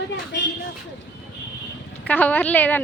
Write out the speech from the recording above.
Cover లేదన్న.